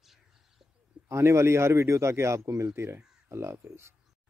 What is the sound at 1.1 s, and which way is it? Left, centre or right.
Speech, right.